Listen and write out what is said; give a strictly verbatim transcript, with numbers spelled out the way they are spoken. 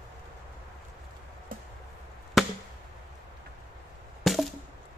(no speech)